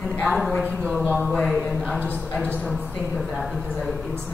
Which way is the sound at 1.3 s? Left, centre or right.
Centre.